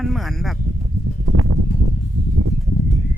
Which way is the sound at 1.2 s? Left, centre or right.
Right.